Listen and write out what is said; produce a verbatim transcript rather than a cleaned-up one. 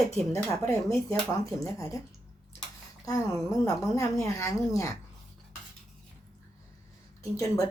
ถิ่มเด้อค่ะบ่ได้ไม่เสียของถิ่มเด้อค่ะเด้อ ทางเมืองนอกเมืองน้ำเนี่ยหาเงินยาก กินจนเบิด